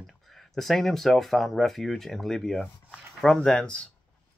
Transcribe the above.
The saint himself found refuge in Libya. From thence,